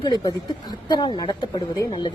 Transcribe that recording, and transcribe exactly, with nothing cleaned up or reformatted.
பதித்து கர்த்தரால் நடத்தப்படுவதே நல்லது.